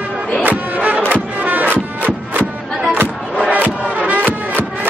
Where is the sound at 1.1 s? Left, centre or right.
Right.